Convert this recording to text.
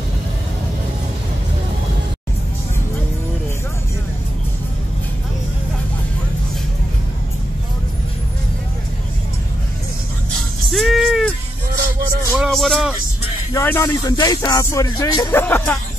What up, what up? You already know I need some daytime footage, nigga.